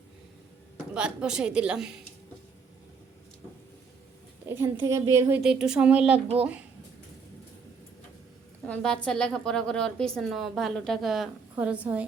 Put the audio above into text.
ভাত বসাই দিলাম। এখান থেকে বের হইতে একটু সময় লাগবো, আমার বাচ্চা লেখাপড়া করে ওর পিছনে ভালো টাকা খরচ হয়।